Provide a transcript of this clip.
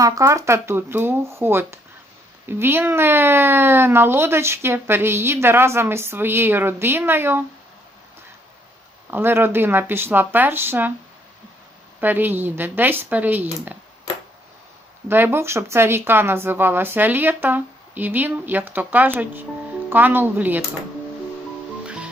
Карта тут уход. Він на лодочці переїде разом із своєю родиною. Але родина пішла перша, переїде, десь переїде. Дай Бог, щоб ця ріка називалася Лето, і він, як то кажуть, канув в літо.